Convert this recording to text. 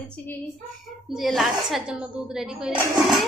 যে লাচ্ছার জন্য দুধ রেডি করে রেখেছি।